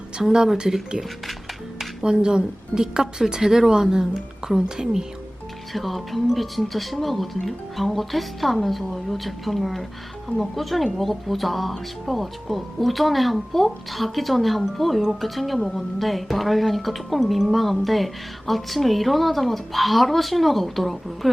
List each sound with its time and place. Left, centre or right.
0.2 s speech: centre
2.0 s speech: centre
5.7 s speech: centre